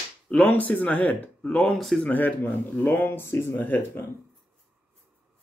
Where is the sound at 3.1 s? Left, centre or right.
Left.